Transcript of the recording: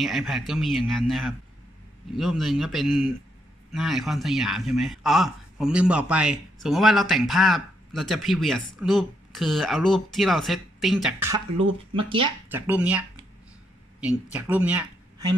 iPad ก็มีอย่างนั้นนะครับ อีกรูปหนึ่งก็เป็น หน้าไอคอนสยามใช่ไหมอ๋อ ผมลืมบอกไป สมมติว่าเราแต่งภาพเราจะ previous รูปคือเอารูปที่เรา setting จากรูปเมื่อกี้จากรูปเนี้ย อย่างจากรูปเนี้ยให้